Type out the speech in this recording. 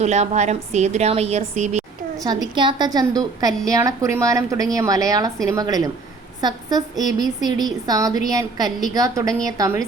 Thulabharam, Sethuramayyar CB, Chathikkath Chanthu, Kalyanakkurimanam തുടങ്ങിയ മലയാള സിനിമകളിലും success ABCD, Sathuriyan, Kallika തുടങ്ങിയ തമിഴ്.